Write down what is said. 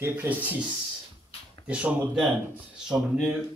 Det är precis, det är så modernt som nu.